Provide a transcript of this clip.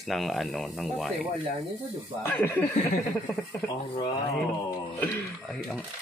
Ng ano, ng wine. Kasi wala niya sa Dubai. Alright. Ay, ang